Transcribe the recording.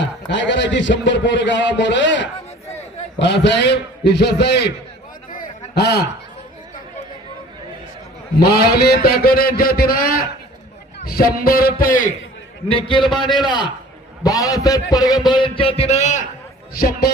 काय करायची 100 पोरं गावा मोर? बाळासाहेब, विश्वासाहेब, हा माऊली ताकवणे यांच्या वतीनं 100 रुपये निखिल मानेला. बाळासाहेब पडगंबर यांच्या वतीनं 100.